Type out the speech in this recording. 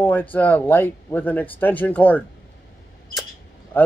It's a light with an extension cord. I